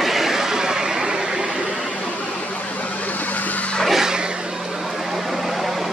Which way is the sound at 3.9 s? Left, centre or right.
Centre.